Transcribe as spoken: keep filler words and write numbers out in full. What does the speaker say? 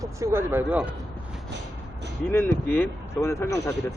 툭 치고 가지 말고요. 미는 느낌. 저번에 설명 다 드렸죠.